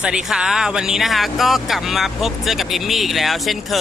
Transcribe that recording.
สวัสดีค่ะ วันนี้นะคะก็กลับมาพบเจอกับเอมมี่อีกแล้ว เช่นเค